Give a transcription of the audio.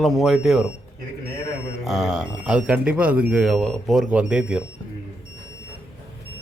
Move ஆகிட்டே வரும். இதுக்கு நேரம். அது கண்டிப்பாக அது இங்கே போருக்கு வந்தே தீரும்.